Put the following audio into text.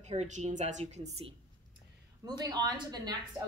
Pair of jeans, as you can see. Moving on to the next